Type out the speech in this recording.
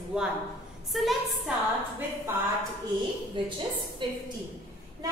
1. So let's start with part A, which is 50.